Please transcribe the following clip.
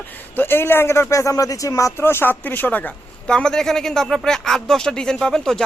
তো এই লেহেঙ্গাটার প্রাইস আমরা দিচ্ছি মাত্র 3700 টাকা। তো আমাদের এখানে কিন্তু আপনার প্রায় 8-10টা ডিজাইন পাবেন। তো।